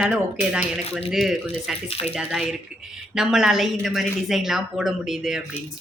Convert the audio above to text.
Okay தான், எனக்கு வந்து கொஞ்சம் சாட்டிஸ்ஃபைடாக தான் இருக்குது. நம்மளாலே இந்த மாதிரி டிசைன்லாம் போட முடியுது அப்படின்னு.